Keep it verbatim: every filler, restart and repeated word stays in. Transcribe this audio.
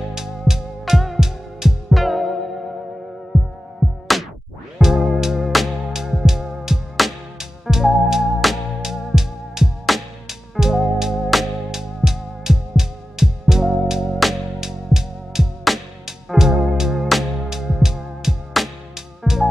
(no speech)